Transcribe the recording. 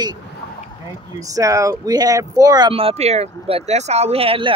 Thank you. So we had 4 of them up here, but that's all we had left.